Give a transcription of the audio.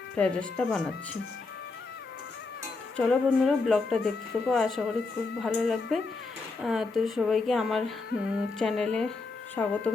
Fried রাইসটা বানাচ্ছি। চলো বন্ধুরা, ব্লগটা দেখতে থাকো, আশা করি খুব ভালো লাগবে। তো সবাইকে আমার চ্যানেলে স্বাগত।